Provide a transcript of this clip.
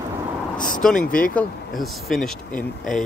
Stunning vehicle. It is finished in a